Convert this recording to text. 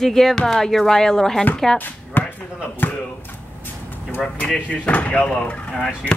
You give Uriah a little handicap? Uriah shoots on the blue, Peter shoots on the yellow, and I shoot.